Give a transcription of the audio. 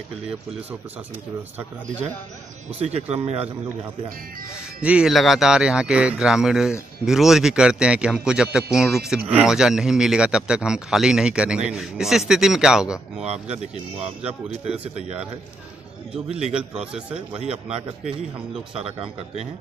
के लिए पुलिस और प्रशासन की व्यवस्था करा दी जाए। उसी के क्रम में आज हम लोग यहाँ पे आए हैं। जी, लगातार यहाँ के ग्रामीण विरोध भी करते हैं कि हमको जब तक पूर्ण रूप से मुआवजा नहीं मिलेगा तब तक हम खाली नहीं करेंगे। नहीं, इस स्थिति में क्या होगा? मुआवजा देखिए, मुआवजा पूरी तरह से तैयार है। जो भी लीगल प्रोसेस है वही अपना करके ही हम लोग सारा काम करते हैं।